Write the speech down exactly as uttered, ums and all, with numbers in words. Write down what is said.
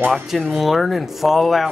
Watching and learning Fallout.